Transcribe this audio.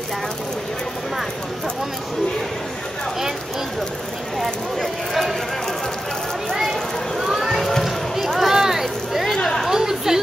That are women's shoes. And Angel, because Angel has them too. Because they're in the women's.